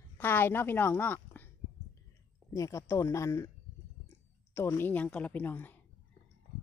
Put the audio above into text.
ถ่ายเนาะพี่น้องเนาะ เนี่ยก็ต้นอัน ต้นอีหยังก็ละพี่น้อง